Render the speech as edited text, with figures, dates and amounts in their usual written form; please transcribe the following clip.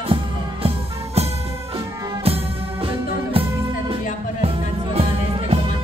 Plutonul Ministerului Apărării Naționale este comandat.